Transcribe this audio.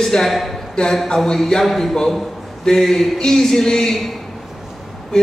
That our young people, they easily,